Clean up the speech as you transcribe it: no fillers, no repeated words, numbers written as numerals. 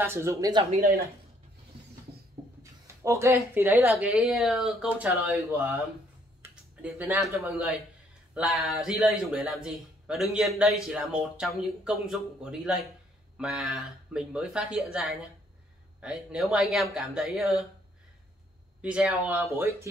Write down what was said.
Sử dụng đến dòng relay này. Ok, thì đấy là cái câu trả lời của Điện Việt Nam cho mọi người là relay dùng để làm gì. Và đương nhiên đây chỉ là một trong những công dụng của relay mà mình mới phát hiện ra nhé. Đấy, nếu mà anh em cảm thấy video bổ ích thì